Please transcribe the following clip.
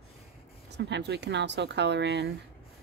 Sometimes we can also color in